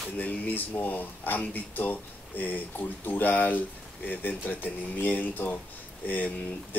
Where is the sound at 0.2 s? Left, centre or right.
Left.